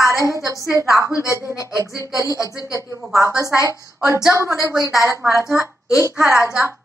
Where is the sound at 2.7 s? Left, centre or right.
Right.